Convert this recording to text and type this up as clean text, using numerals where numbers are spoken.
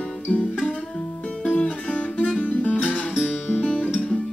(no speech)